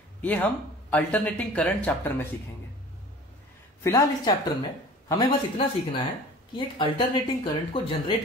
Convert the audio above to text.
ये हम alternating current chapter में सीखेंगे। फिलहाल इस चैप्टर में हमें बस इतना सीखना है कि एक अल्टरनेटिंग करंट को जनरेट।